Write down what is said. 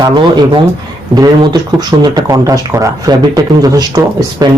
কালো এবং গ্রের মধ্যে খুব সুন্দর একটা কন্ট্রাস্ট করা। ফ্যাব্রিকটা কিন্তু যথেষ্ট।